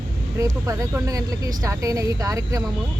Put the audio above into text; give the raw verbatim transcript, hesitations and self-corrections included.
రేపు పదకొండు గంటలకి స్టార్ట్ అయిన ఈ కార్యక్రమము.